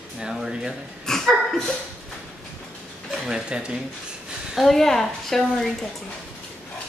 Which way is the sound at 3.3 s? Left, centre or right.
Centre.